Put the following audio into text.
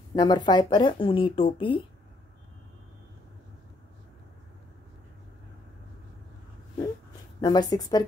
Number 5 पर है ऊनी टोपी। नंबर 6 पर।